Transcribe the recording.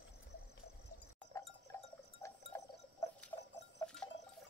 (no speech)